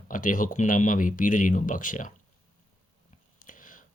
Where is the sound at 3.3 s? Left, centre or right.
Left.